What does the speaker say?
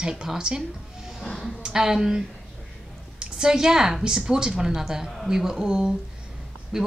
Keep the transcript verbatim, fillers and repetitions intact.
Take part in. Um, so yeah, we supported one another. We were all we were.